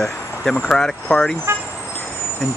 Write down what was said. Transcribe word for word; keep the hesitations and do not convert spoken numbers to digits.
Democratic Party. And